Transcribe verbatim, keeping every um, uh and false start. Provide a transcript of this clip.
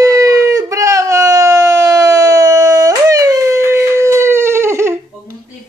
Bravo! Huwag mong.